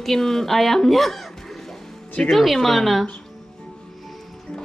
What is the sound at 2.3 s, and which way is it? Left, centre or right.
Speech, centre.